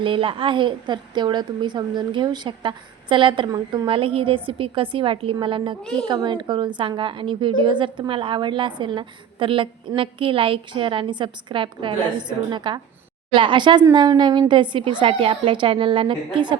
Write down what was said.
आहे, तर तेवढं तुम्ही समजून घेऊ शकता. चला तर मग, तुम्हाला ही रेसिपी कशी वाटली मला नक्की कमेंट करून सांगा आणि व्हिडिओ जर तुम्हाला आवडला असेल ना, तर नक्की लाईक, शेअर आणि सबस्क्राईब करायला विसरू नका. अशाच नवनवीन रेसिपीसाठी आपल्या चॅनलला नक्की.